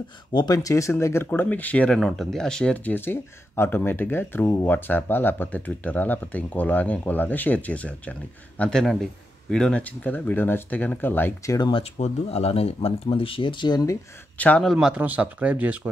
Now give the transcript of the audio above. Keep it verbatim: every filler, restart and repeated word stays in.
Open చేసిన దగ్గర కూడా మీకు షేర్ అని ఉంటుంది. ఆ షేర్ చేసి ఆటోమేటిక్గా త్రూ వాట్సాపా లేకపోతే ట్విట్టరా లేకపోతే ఇంకోలాగా ఇంకోలాగా షేర్ చేసేయచ్చండి. అంతేనండి. వీడియో నచ్చింది కదా, వీడియో నచ్చితే కనుక లైక్ చేయడం మర్చిపోద్దు. అలానే మరింతమంది షేర్ చేయండి. ఛానల్ మాత్రం సబ్స్క్రైబ్ చేసుకోండి.